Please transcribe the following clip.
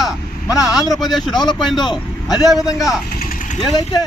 మన ఆంధ్రప్రదేశ్ డెవలప్ అయిందో అదేవిధంగా ఏదైతే.